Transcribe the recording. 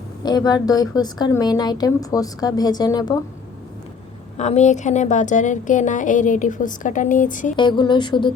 এবার দই ফুচকার মেন আইটেম ফুচকা ভেজে নেব। আমি এখানে বাজারের কেনা এই রেডি ফুচকাটা নিয়েছি। এগুলো শুধু।